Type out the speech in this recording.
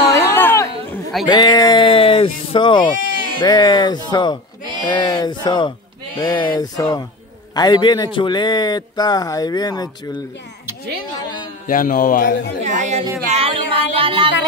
Beso, beso, beso, beso. Ahí viene Chuleta, ahí viene Chuleta. Ya no va. Ya.